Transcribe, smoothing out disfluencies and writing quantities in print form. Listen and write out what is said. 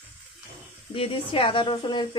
দিয়ে দিচ্ছি আদা রসুনের।